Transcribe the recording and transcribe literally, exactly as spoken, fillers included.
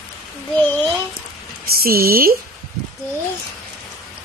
B. C. D.